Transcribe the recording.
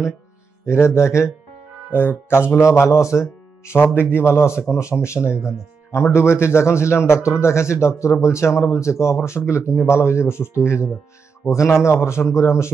এরা দেখে কাজগুলো ভালো আছে, সব দিক দিয়ে ভালো আছে, কোনো সমস্যা নেই ওখানে। আমি দুবাইতে যখন ছিলাম ডাক্তার দেখাচ্ছি, ডাক্তার বলছে আমার, বলছে অপারেশন করলে তুমি ভালো হয়ে যাবে, সুস্থ হয়ে যাবে। ওখানে আমি অপারেশন করে আমি।